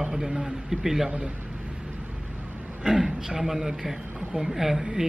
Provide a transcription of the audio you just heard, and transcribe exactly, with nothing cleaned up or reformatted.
Ako doon na ano, pipila ako doon. Saka manood kayo. Kukum, eh,